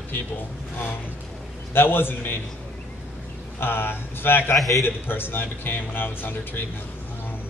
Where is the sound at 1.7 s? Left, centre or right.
Left.